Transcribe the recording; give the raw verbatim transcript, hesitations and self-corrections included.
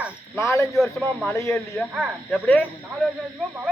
நாலஞ்சு வருஷமா மழையே இல்லையா? எப்படி? நாலு வருஷமா மழை.